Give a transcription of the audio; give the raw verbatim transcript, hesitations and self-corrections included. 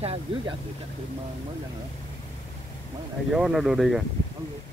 Sao dữ vậy? Mới ra nữa. Gió nó đưa đi rồi.